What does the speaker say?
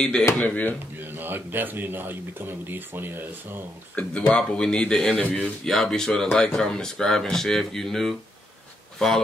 The interview. Yeah, no, I definitely know how you be coming with these funny ass songs. The Whopper, we need the interview. Y'all be sure to like, comment, subscribe, and share if you new. Follow.